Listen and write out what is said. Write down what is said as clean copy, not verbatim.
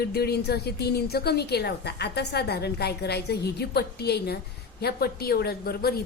1.5 inch असे 3 inch कमी केला होता. आता साधारण काय करायचं, ही जी पट्टी आहे ना, ह्या पट्टी एवढ्याच बरोबर ही.